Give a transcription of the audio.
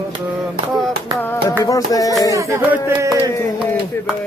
Happy birthday. Happy birthday.